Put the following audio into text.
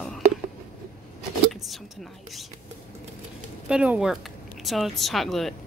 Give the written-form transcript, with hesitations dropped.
It's something nice. But it'll work. So let's hot glue it.